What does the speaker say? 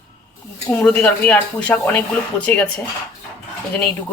কুমড়ো দিয়ে তরকারি। আর পুঁই শাক অনেকগুলো পচে গেছে, ওই জন্য এইটুকু।